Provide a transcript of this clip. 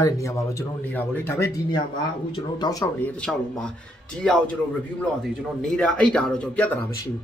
တဲ့နေရာမှာပဲကျွန်တော်နေတာပေါ့လေ။ဒါပေမဲ့ဒီနေရာမှာအခုကျွန်တော်တောက်လျှောက်နေတဲ့တစ်လျှောက်လုံးမှာဒီဟာကိုကျွန်တော် review မလုပ်ရသေးဘူး။ကျွန်တော်နေတာအိပ်တာတော့ကျွန်တော်ပြဿနာမရှိဘူး။